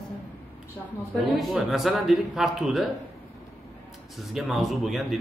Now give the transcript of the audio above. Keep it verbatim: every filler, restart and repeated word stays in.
Shahnoz. Pollution. Masalan, deylik, part twoda sizga mavzu bo'lgan, deylik.